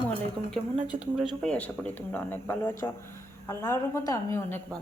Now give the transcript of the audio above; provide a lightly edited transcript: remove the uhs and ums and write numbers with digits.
আলাইকুম, কেমন আছো তোমরা সবাই? আশা করি তোমরা অনেক ভালো আছো। আল্লাহর রহমতে আমি অনেক ভালো।